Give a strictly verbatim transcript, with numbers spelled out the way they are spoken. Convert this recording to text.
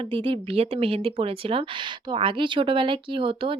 দিদির বিয়েতে মেহেন্দি পরেছিলাম। তো আগেই ছোটোবেলায় কী হতো।